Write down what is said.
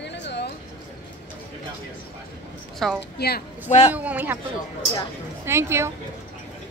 We're gonna go. So, yeah. See you when we have food. Yeah. Thank you.